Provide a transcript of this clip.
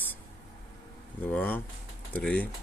Два, три.